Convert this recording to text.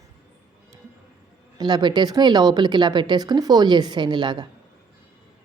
ఇలా పెట్టేసుకుని ఇలా లోపలికి ఇలా పెట్టేసుకుని ఫోల్డ్ చేసేయండి ఇలాగా.